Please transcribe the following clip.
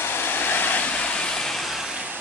(no speech)